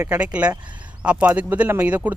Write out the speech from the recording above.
கிடைக்கல, அப்போ அதுக்கு பதில் நம்ம இதை.